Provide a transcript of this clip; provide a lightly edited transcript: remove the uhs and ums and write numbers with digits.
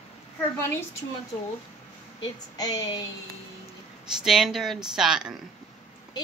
Her bunny's 2 months old. It's a standard satin.